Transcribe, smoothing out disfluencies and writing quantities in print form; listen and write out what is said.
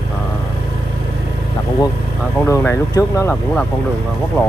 Lạc Long Quân. Con đường này lúc trước nó là cũng là con đường quốc lộ.